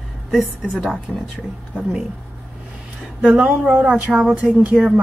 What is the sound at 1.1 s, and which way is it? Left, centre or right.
Speech, centre.